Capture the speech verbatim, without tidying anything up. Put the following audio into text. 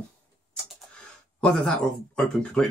Either that or I've opened completely.